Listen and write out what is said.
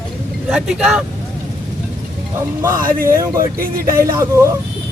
రతిక అమ్మ అది ఏం కొట్టింది డైలాగు.